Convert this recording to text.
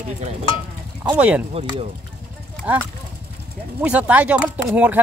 เอาบ่เย็น พอดีอยู่ อ่ะ อุ้ย สไตล์เจ้ามันต้องโหดข